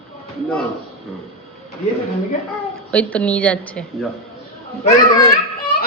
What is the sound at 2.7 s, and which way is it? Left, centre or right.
A woman's voice, centre.